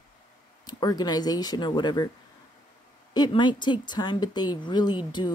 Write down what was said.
organization or whatever, it might take time, but they really do.